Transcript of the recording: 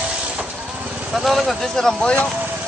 Ano lang si Ramboy, oh?